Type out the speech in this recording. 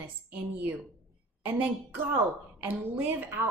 In you. And then go and live out.